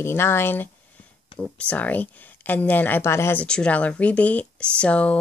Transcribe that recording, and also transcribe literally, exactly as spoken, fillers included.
eighty-nine. Oops, sorry. And then Ibotta has a two dollar rebate, so